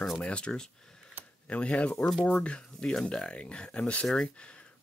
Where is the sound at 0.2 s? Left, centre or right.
Left.